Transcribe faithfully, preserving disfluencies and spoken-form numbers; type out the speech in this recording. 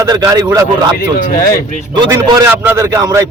আপনাদের গাড়ি ঘোড়া খুব রাত চলছে, দুদিন পরে আপনাদেরকে আমরা।